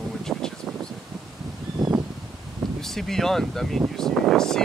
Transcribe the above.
Which is music. You see beyond. I mean, you see.